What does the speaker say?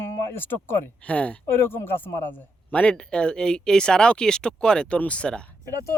Stroke করে, হ্যাঁ, ওই রকম গাছ মারা যায়। মানে এই চারাও কি স্টক করে তরমুজ চারা? এটা তো।